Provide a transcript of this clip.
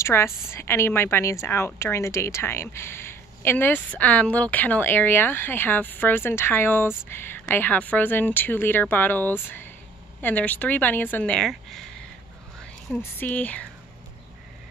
Stress any of my bunnies out during the daytime. In this little kennel area, I have frozen tiles, I have frozen 2-liter bottles, and there's 3 bunnies in there. You can see.